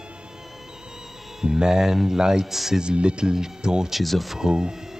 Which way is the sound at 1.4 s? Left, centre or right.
Right.